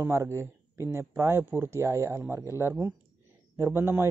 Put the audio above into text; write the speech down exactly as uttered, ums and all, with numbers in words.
ആൾമാർക്ക്, പിന്നെ പ്രായപൂർത്തിയായ ആൾമാർക്ക് എല്ലാവർക്കും നിർബന്ധമായി.